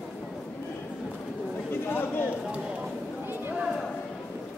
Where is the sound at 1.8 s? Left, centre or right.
Left.